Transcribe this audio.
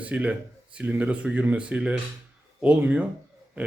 Silindire su girmesiyle olmuyor.